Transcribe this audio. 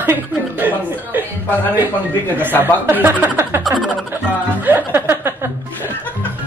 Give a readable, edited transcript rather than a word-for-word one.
Pang ano yung pang big, nagasabak.